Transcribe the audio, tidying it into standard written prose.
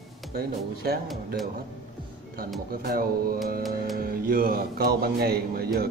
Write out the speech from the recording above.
Cái nụ sáng đều hết, thành một cái phao vừa câu ban ngày mà vừa.